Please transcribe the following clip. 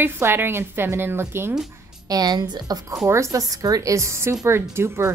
Very flattering and feminine looking. And of course, the skirt is super duper